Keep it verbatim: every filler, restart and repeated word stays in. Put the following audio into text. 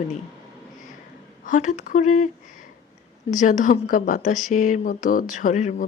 হঠাৎ করে যা দমকা বাতাসের মতো, ঝড়ের মতো।